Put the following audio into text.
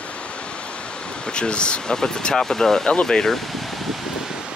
Which is up at the top of the elevator.